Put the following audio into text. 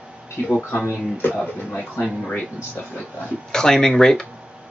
People coming up and like claiming rape and stuff like that. Claiming rape?